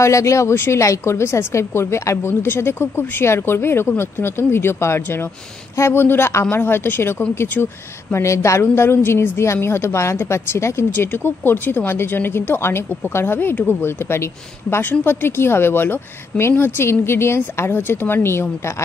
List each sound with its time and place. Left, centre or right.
0.0 s a woman's voice: left
8.1 s a woman's voice: left